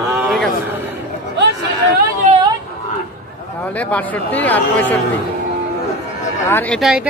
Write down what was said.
ঠিক আছে, তাহলে 62 আর 65। আর এটা?